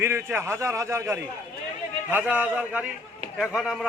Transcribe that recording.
ভিড় হয়েছে, হাজার হাজার গাড়ি, হাজার হাজার গাড়ি। এখন আমরা।